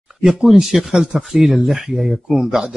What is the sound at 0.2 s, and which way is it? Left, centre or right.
Speech, centre.